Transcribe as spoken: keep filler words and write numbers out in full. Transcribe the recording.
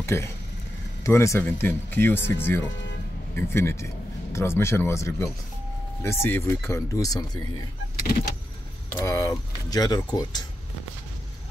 Okay, twenty seventeen Q sixty Infiniti transmission was rebuilt. Let's see if we can do something here. Uh, Jadder code.